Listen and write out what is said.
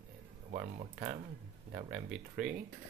One more time, WMP3.